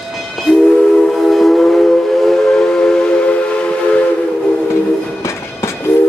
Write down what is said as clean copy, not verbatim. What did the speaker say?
(no speech)